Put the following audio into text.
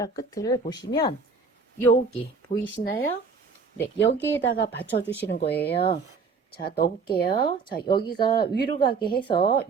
끝을 보시면 여기 보이시나요? 네, 여기에다가 맞춰주시는 거예요. 자, 넣어볼게요. 자, 여기가 위로 가게 해서.